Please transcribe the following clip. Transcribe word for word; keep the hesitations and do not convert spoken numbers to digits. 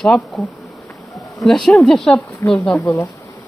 Шапку. Зачем тебе шапка нужна была?